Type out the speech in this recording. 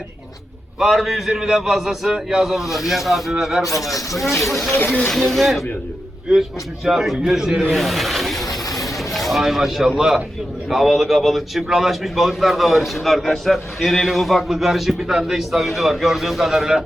Var mı 120'den fazlası? Yaz onu da. Nihat abime ver balığı. 3,5 çarpı 120. Ay maşallah. Kabalı kabalı çipralaşmış balıklar da var içinde arkadaşlar. İrili ufaklı karışık bir tane de istavriti var gördüğüm kadarıyla.